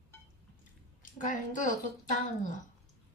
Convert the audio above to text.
感觉都有做淡了。